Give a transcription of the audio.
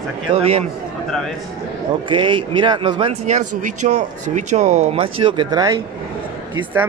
Aquí Todo bien. Otra vez. Ok, mira, nos va a enseñar su bicho más chido que trae. Aquí está.